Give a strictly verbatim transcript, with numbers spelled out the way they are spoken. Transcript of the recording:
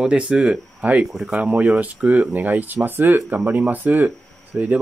です。はい、これからもよろしくお願いします。頑張ります。それでは。